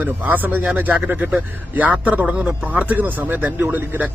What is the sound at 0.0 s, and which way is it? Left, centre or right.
A man's voice, right.